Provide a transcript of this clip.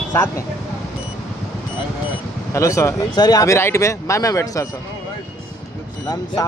साथ में। Hello sir. अभी Sir यहाँ पे। राइट में, ma'am wait sir sir. Ma'am.